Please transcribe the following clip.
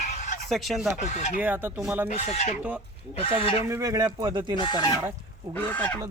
Section दाखवतो. हे आता तुम्हाला मी शक्यतो याचा व्हिडिओ मी वेगळ्या पद्धतीनं करणार आहे. उगी एक आपलं.